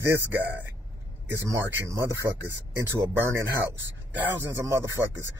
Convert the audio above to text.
This guy is marching motherfuckers into a burning house. Thousands of motherfuckers.